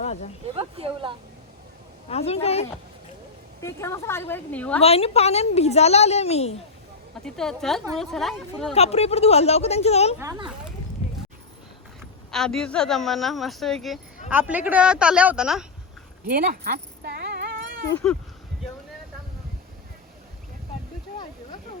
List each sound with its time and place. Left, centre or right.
0.0 s a sound: left
0.5 s speech: right
2.0 s a woman's voice: left
3.6 s a woman's voice: centre
4.8 s a woman's voice: left
7.3 s speech: centre
8.7 s a woman's voice: left
10.2 s a child's voice: centre
12.3 s speech: centre
16.2 s a sound: right
17.9 s speech: centre